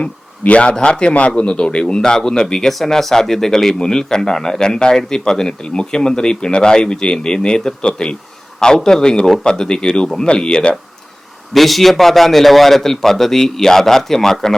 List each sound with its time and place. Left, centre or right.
0.0 s a man's voice: left
11.5 s speech: centre